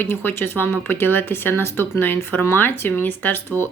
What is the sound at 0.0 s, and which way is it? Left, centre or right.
Speech, left.